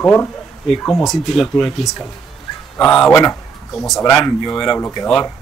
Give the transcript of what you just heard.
Mejor, ¿cómo sientes la altura de Tlaxcala? Ah, bueno, como sabrán, yo era bloqueador.